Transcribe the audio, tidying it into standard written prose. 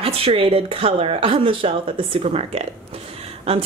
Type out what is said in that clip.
Saturated color on the shelf at the supermarket.